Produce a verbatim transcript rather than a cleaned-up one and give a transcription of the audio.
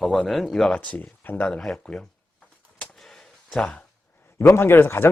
법원은 이와 같이 판단을 하였고요. 자, 이번 판결에서 가장